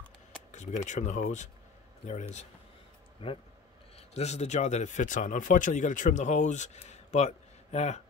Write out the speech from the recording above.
because we got to trim the hose. There it is. All right. So this is the jar that it fits on. Unfortunately, you got to trim the hose, but yeah.